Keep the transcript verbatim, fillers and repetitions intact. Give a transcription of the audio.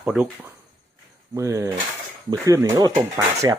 ปลาดุก มือ มือขึ้นนี่โอ้ต้มปลาแซ่บ